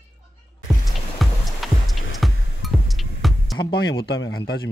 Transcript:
한 방에 못 따면 안 따주면.